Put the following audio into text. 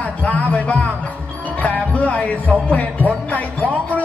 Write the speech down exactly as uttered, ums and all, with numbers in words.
ช้าไปบ้าง แต่เพื่อให้สมเหตุผลในท้องเรื่อง